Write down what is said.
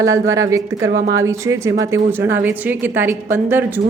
દ્વારા વ્યક્ત કરવામાં આવી છે, જેમાં તેઓ જણાવે છે કે તારીખ 15 જૂન.